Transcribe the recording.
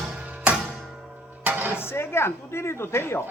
세게 안 두드려도 돼요.